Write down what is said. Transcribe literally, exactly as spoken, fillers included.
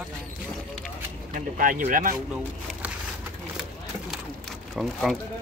Năm chục cây nhiều lắm á. Đủ đủ. Còn còn.